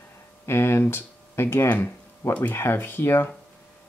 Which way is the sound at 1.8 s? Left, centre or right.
Left.